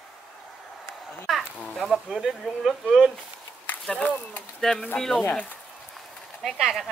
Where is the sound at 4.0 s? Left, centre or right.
Left.